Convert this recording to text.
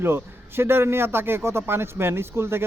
সেটার নিয়ে তাকে কত পানিশমেন্ট, স্কুল থেকে।